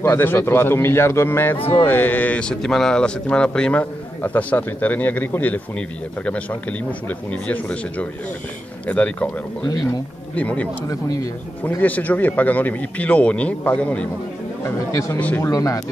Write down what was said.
Adesso ha trovato 1,5 miliardi e la settimana prima ha tassato i terreni agricoli e le funivie, perché ha messo anche l'IMU sulle funivie e sulle seggiovie, quindi è da ricovero. L'IMU? L'IMU. Sulle funivie? Funivie e seggiovie pagano l'IMU, i piloni pagano l'IMU. Perché sono imbullonati.